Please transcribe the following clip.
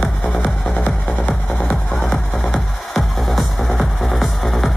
(no speech)